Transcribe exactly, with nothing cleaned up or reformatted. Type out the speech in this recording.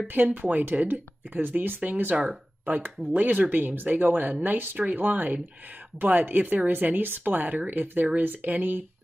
Pinpointed, because these things are like laser beams. They go in a nice straight line. But if there is any splatter, if there is any